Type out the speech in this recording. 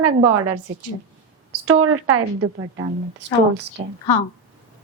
మనకు బార్డర్స్ ఇచ్చారు. Stole type dupatta అన్నమాట, స్టోల్ స్టైల్.